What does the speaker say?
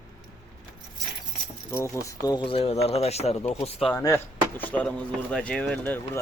9 9, evet arkadaşlar, 9 tane kuşlarımız burada, cevherler burada.